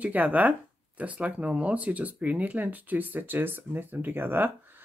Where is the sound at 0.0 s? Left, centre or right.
Right.